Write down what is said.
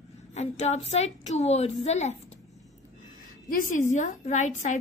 and top side towards the left. This is your right side.